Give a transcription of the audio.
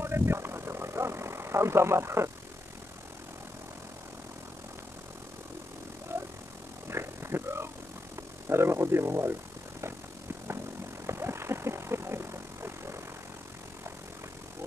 Ham tamam. Ara ma continuo, Mario.